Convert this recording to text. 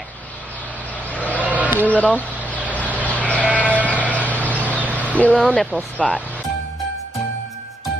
New little nipple spot.